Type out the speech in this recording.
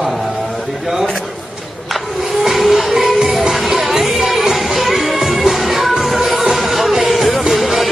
Tiga.